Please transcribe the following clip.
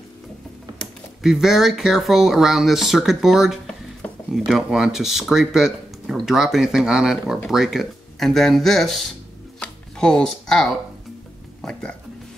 Be very careful around this circuit board. You don't want to scrape it or drop anything on it or break it. And then this pulls out like that.